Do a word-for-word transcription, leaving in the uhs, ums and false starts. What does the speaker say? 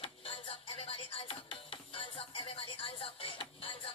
Hands up, everybody, hands up. Hands up, everybody, hands up. Hands up.